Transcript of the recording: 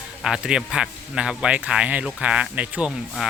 เตรียมผักนะครับไว้ขายให้ลูกค้าในช่วง